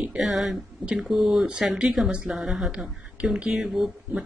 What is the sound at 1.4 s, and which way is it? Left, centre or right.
Speech, centre.